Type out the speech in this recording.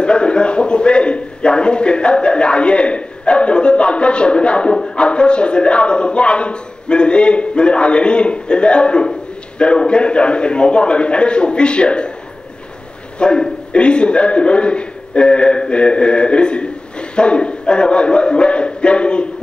Pattern ده احطه في بالي، يعني ممكن ابدا لعيان قبل ما تطلع ال culture بتاعته على ال cultures اللي قاعدة تطلع لي من الايه؟ من العيانين اللي قبله. ده لو كان يعني الموضوع ما بيتعملش official. طيب، recent antibiotic recipe. طيب، أنا بقى دلوقتي واحد جايني.